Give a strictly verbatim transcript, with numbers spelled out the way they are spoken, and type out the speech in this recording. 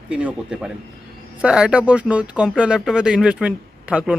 তিনিও করতে পারেন। স্যার, একটা প্রশ্ন, কম্পিউটার ল্যাপটপে তো ইনভেস্টমেন্ট থাকলো।